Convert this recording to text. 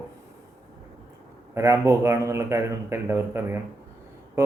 വരാൻ പോകുകയാണെന്നുള്ള കാര്യം നമുക്ക് എല്ലാവർക്കും അറിയാം. ഇപ്പോൾ.